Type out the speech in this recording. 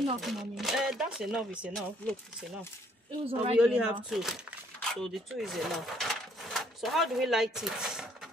Enough, Mommy. That's enough. It's enough. Look, it's enough. It was already But we only have two, so the two is enough. So how do we light it?